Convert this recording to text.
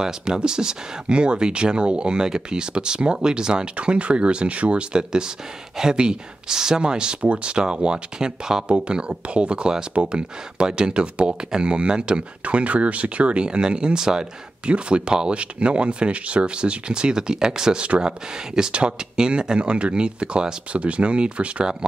Clasp. Now this is more of a general Omega piece, but smartly designed twin triggers ensures that this heavy semi-sports style watch can't pop open or pull the clasp open by dint of bulk and momentum. Twin trigger security, and then inside, beautifully polished, no unfinished surfaces. You can see that the excess strap is tucked in and underneath the clasp, so there's no need for strap.